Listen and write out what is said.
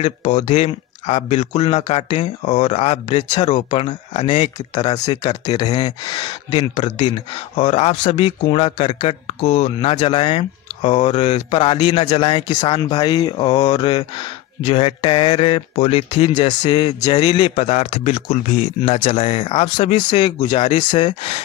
पौधे आप बिल्कुल ना काटें और आप वृक्षारोपण अनेक तरह से करते रहें दिन पर दिन। और आप सभी कूड़ा करकट को ना जलाएं और पराली ना जलाएं किसान भाई, और जो है टायर, पॉलीथीन जैसे जहरीले पदार्थ बिल्कुल भी ना जलाएं। आप सभी से गुजारिश है।